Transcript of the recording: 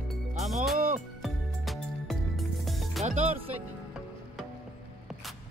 ¡Vamos! 14.